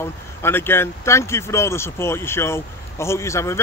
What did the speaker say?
And again, thank you for all the support you show. I hope you have a